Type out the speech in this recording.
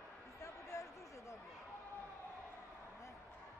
I sad bude još duže dobio. Ne?